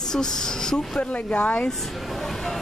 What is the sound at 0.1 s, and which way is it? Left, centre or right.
Speech, centre.